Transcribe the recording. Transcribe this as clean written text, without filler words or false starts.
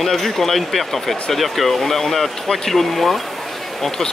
On a vu qu'on a une perte en fait, c'est-à-dire qu'on a 3 kilos de moins entre ce